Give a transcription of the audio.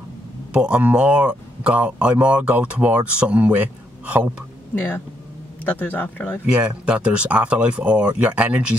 But I more go towards something with hope. Yeah, that there's afterlife. Yeah, that there's afterlife, or your energy.